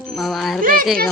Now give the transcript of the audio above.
మా వారికైతే ఇక.